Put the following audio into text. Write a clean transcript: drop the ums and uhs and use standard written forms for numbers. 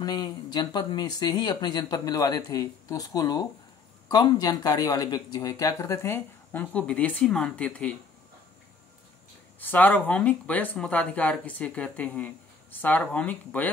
अपने जनपद में से ही अपने जनपद में लोग आते थे तो उसको लोग कम जानकारी वाले व्यक्ति जो है क्या करते थे, उनको विदेशी मानते थे। सार्वभौमिक वयस्क मताधिकार किसे कहते हैं? सार्वभौमिक वयस्क।